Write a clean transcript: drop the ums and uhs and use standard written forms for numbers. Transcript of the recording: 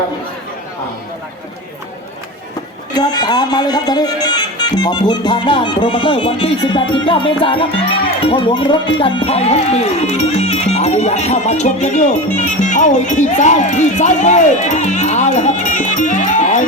ครับตามมาเลยครับตอนนี้ ขอบคุณทางด้านโปรโมเตอร์วันที่ 18 19 เมษายนครับพ่อหลวงรถกันภัยครับดี อาจจะอยากเข้ามาชมกันอยู่เอาถีบซ้ายถีบซ้ายมือเอาละครับ ต่อย